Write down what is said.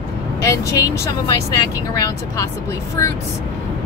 And change some of my snacking around to possibly fruits.